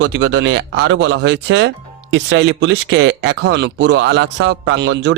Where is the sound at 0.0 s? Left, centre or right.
Right.